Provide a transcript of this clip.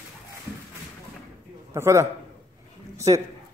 Dakota, sit.